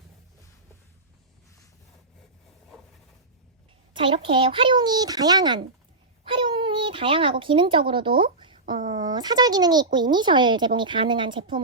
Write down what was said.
자, 이렇게 활용이 다양하고 기능적으로도 사절 기능이 있고 이니셜 재봉이 가능한 제품.